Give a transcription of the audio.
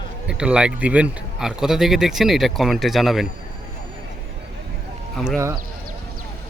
একটা লাইক দিবেন, আর কোথা থেকে দেখছেন এটা কমেন্টে জানাবেন। আমরা।